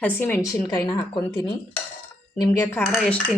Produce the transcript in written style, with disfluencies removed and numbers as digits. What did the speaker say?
ಹಸಿ ಮೆಣಸಿನ್ಕಾಯಿನ ಹಾಕ್ಕೊತೀನಿ. ನಿಮಗೆ ಖಾರ ಎಷ್ಟು.